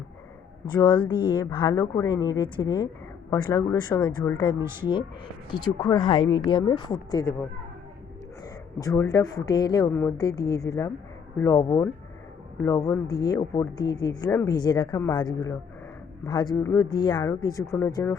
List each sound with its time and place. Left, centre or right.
0.7 s speech: centre
8.8 s speech: centre